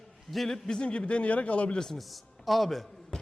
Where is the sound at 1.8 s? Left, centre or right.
Centre.